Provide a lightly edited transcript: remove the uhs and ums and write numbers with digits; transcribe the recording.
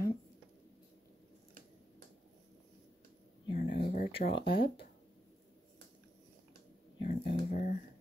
Yarn over, draw up, yarn over,